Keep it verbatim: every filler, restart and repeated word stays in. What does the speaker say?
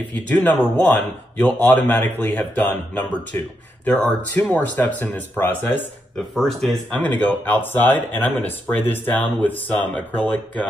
If you do number one, you'll automatically have done number two. There are two more steps in this process. The first is I'm gonna go outside and I'm gonna spray this down with some acrylic uh,